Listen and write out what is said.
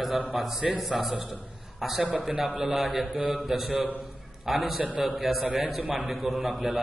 1566. अशा पद्धतीने आपल्याला एकक, दशक आणि शतक या सगळ्यांची मांडणी करून आपल्याला.